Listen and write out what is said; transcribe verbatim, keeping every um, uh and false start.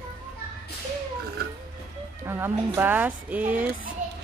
Ang among bus is